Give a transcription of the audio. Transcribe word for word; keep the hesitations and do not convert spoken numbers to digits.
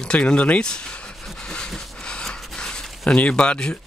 Clean underneath. A new badge.